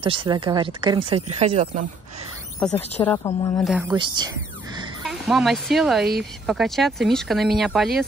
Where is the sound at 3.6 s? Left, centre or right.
Centre.